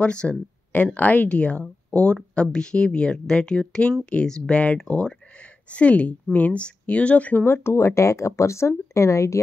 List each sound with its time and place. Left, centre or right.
0.0 s speech: centre
0.9 s speech: left
7.4 s speech: left